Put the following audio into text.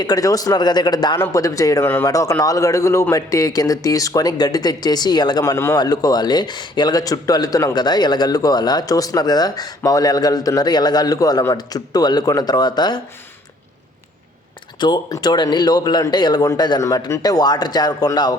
ఇక్కడ చూస్తున్నారు కదా, ఇక్కడ దానం పొదుపు చేయడం అనమాట. ఒక 4 అడుగులు మట్టి కింద తీసుకొని గడ్డి తెచ్చేసి ఇలాగ మనము అల్లుకోవాలి. ఇలాగ చుట్టూ అల్లుతున్నాం కదా, ఇలాగ అల్లుకోవాలా. చూస్తున్నారు కదా, మా వాళ్ళు ఎలాగ అల్లుతున్నారు, ఎలాగ అల్లుకోవాలన్నమాట. చుట్టూ అల్లుకున్న తర్వాత చూడండి లోపల అంటే ఇలాగ ఉంటుంది అనమాట. అంటే వాటర్ చేరకుండా.